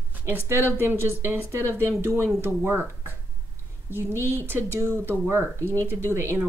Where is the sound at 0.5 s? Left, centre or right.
Right.